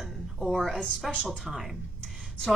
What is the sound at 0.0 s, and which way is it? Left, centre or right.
Music, centre.